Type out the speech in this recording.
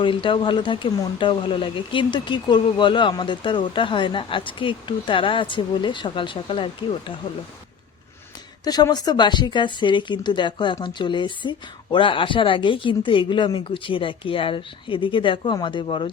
শরীরটাও ভালো থাকে, মনটাও ভালো লাগে। কিন্তু কি করব বলো, আমাদের তো আর ওটা হয় না। আজকে একটু তাড়া আছে বলে সকাল সকাল আর কি ওটা হলো। তো সমস্ত বাসি কাজ সেরে কিন্তু দেখো এখন চলে এসেছি। ওরা আসার আগেই কিন্তু এগুলো আমি গুছিয়ে রাখি। আর এদিকে দেখো আমাদের বড়।